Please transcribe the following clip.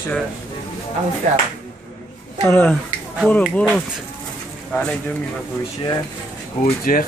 آره، برو برو. بله، اینجا میوه فروشیه. گوجه.